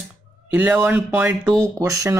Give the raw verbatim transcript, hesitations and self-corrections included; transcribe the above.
Eleven point two question.